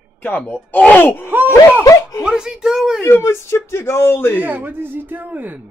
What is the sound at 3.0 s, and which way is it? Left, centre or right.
Speech, left.